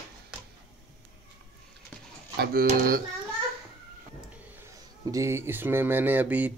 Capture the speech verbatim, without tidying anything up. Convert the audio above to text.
अब जी इसमें मैंने अभी।